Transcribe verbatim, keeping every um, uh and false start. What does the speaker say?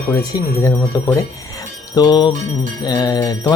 করেছি নিজেদের মতো করে। তো তোমার।